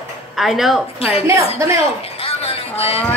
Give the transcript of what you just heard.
I know. Middle, the middle.